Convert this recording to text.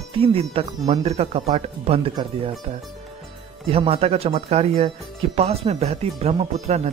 3 दिन तक मंदिर का कपाट बंद कर दिया जाता है। यह माता का चमत्कार ही है कि पास में बहती ब्रह्मपुत्रा।